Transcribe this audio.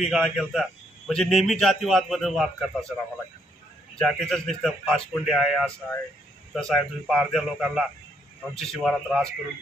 वेगळा केलता. म्हणजे नेहमी जातीवादबद्दल वाद करतात सर आम्हाला. जातीचंच नुसतं फासकुंडे आहे, असं आहे, तसं आहे. तुम्ही पारध्या लोकांना आमच्या शिवाला त्रास करून.